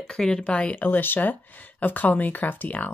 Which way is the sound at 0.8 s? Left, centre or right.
Left.